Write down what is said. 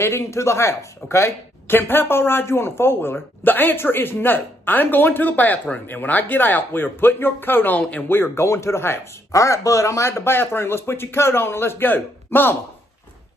Heading to the house, okay? Can Papaw ride you on the four-wheeler? The answer is no. I'm going to the bathroom, and when I get out, we are putting your coat on, and we are going to the house. All right, bud, I'm at the bathroom. Let's put your coat on and let's go. Mama.